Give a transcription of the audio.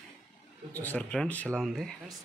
చూసారు ఫ్రెండ్స్ ఎలా ఉంది.